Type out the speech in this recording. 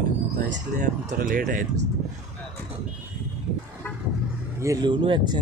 होता है, इसलिए हम थोड़ा लेट आए दोस्तों। ये लुलु एक्सचेंज।